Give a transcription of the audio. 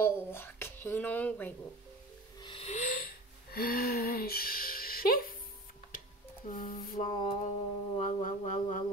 Volcano, wait. Shift.